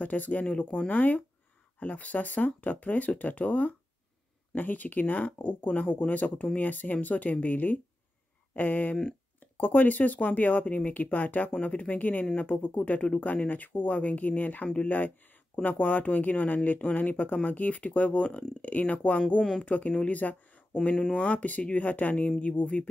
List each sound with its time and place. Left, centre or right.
0.0 s speech: left
10.6 s speech: left
10.9 s speech: left
11.6 s speech: left